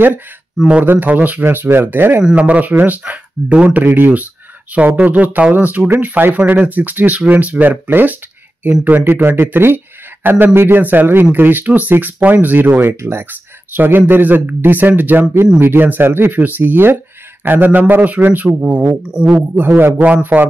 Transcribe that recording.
More than 1000 students were there, and number of students don't reduce. So out of those 1000 students, 560 students were placed in 2023, and the median salary increased to 6.08 lakhs. So again, there is a decent jump in median salary if you see here, and the number of students who have gone for